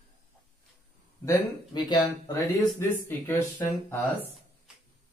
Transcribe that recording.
Then we can reduce this equation as